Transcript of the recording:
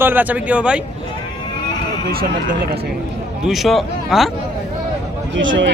বেচা বিক্রি হবে ভাই? 200-র মধ্যে হলে বেচা। 200? হ্যাঁ। 200।